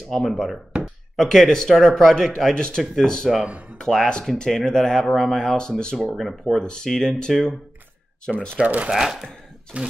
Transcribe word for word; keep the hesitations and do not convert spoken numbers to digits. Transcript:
Almond butter. Okay, to start our project, I just took this um, glass container that I have around my house, and this is what we're gonna pour the seed into. So I'm gonna start with that. So I'm gonna